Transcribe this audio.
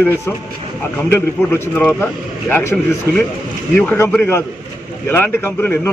వేస్తాం. ఆ committee report వచ్చిన తర్వాత యాక్షన్ తీసుకుని ఈ ఒక్క కంపెనీ కాదు, ఎలాంటి కంపెనీలు ఎన్నో.